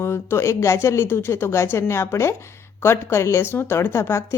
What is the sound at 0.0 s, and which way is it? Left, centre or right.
A woman's voice, left.